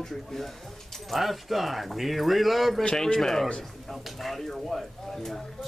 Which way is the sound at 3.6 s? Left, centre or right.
Centre.